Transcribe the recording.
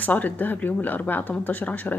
أسعار الذهب ليوم الأربعاء 18/10.